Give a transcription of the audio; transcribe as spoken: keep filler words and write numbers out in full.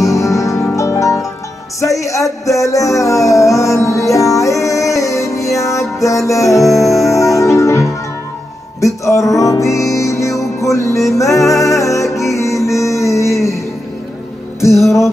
سايقة الدلال يا عيني عالدلال، بتقربيلي وكل ما اجيلي تهربي.